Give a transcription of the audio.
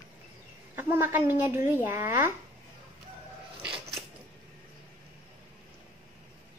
Aku mau makan mie-nya dulu ya.